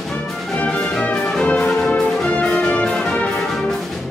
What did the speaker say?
(no speech)